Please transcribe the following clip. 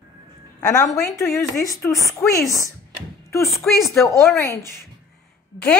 And I'm going to use this to squeeze the orange. Get.